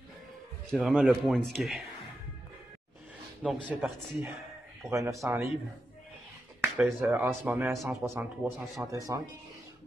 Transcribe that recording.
C'est vraiment le point indiqué. Donc c'est parti pour un 900 livres. Je pèse en ce moment à 163, 165.